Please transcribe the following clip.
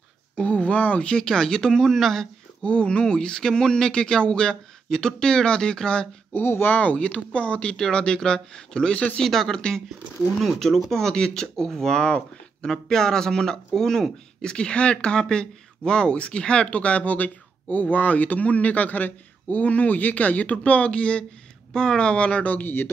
ओह वाह, ये क्या, ये तो मुन्ना है। ओह नो, इसके मुन्ने के क्या हो गया, ये तो टेढ़ा देख रहा है। ओह वाह, ये तो बहुत ही टेढ़ा देख रहा है। चलो इसे सीधा करते हैं। ओह नो, चलो बहुत ही अच्छा। ओह वाह, इतना प्यारा सा मुन्ना। ओह नो, इसकी हैट कहाँ पे? वाह, इसकी हैट तो गायब हो गई। ओह वाह, ये तो मुन्ने का घर है। ओह नो, ये क्या, ये तो डॉगी है, बड़ा वाला डॉगी। ये तो।